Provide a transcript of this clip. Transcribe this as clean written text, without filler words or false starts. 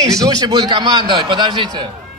Ведущий будет командовать, подождите.